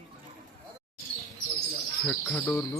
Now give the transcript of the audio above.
చెక్క డోర్లు.